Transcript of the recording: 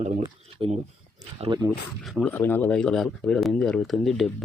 63, 63, 63, 3, 64, 65, 66, 67, 68, 69, 70.